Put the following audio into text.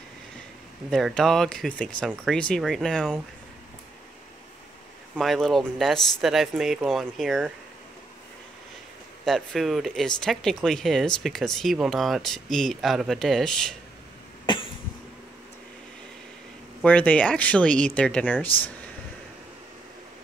Their dog, who thinks I'm crazy right now. My little nest that I've made while I'm here. That food is technically his because he will not eat out of a dish. Where they actually eat their dinners.